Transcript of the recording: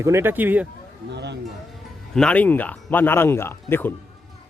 দেখুন এটা কি নারিঙ্গা বা নারাঙ্গা। দেখুন।